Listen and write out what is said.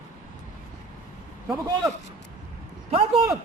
Çabuk oğlum. Kalk oğlum.